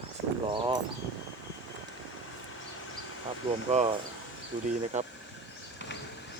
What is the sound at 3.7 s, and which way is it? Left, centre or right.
Speech, right.